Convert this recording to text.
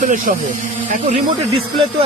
সহ। এখন রিমোটের ডিসপ্লে তো।